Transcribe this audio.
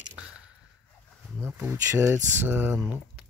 Она получается, ну,